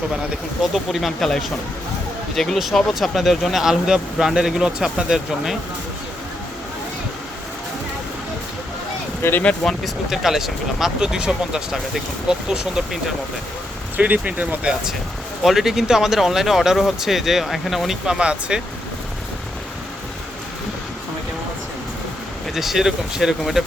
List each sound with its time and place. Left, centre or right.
0.7 s speech: centre
9.2 s speech: left
9.6 s speech: centre
13.9 s speech: right
15.4 s speech: centre
18.0 s speech: centre
22.5 s speech: centre